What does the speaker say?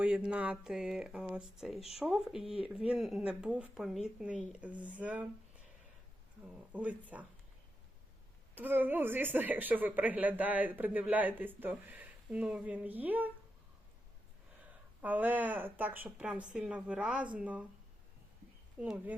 Поєднати ось цей шов, і він не був помітний з лиця. Тобто, ну, звісно, якщо ви придивляєтесь, то, ну, він є, але так, щоб прям сильно виразно, ну, він.